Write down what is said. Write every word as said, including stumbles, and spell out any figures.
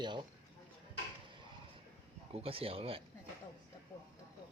สียว กูก็เสียวด้วย น่าจะตบตะปบตะปบ